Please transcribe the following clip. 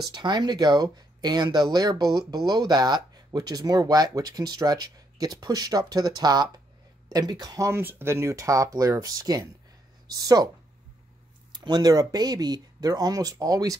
It's time to go, and the layer below that, which is more wet, which can stretch, gets pushed up to the top and becomes the new top layer of skin. So when they're a baby, they're almost always